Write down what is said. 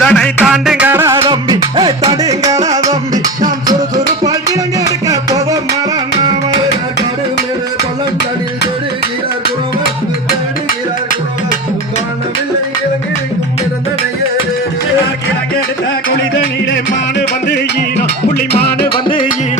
தனை தாண்டுங்கடா தம்பி, ஏ தாண்டுங்கடா தம்பி, நாம் சுறுசுறுப்பாய் கிழங்கு எடுக்க போவோம் மரணாம. காடு மேடு பள்ளந்தனில் தேடுகிறார் குறவர், தேடுகிறார் குறவர், காணவில்லை கிழங்கிருக்கும் இடந்தனையே. கிழங்கெடுத்த குளிதனிலே மானு வந்து ஈனோ, புள்ளி மானு வந்து ஈனோ.